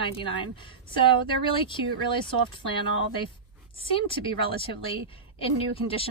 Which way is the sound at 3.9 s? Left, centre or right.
Centre.